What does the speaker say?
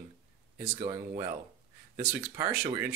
Is going well. This week's Parsha, we're